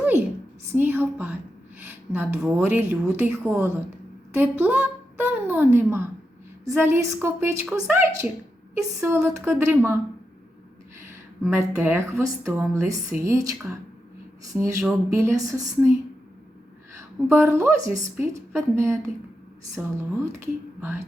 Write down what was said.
Снігопад. На дворі лютий холод. Тепла давно нема. Заліз в копичку зайчик і солодко дріма. Мете хвостом лисичка, сніжок біля сосни. В барлозі спить ведмедик, солодкий.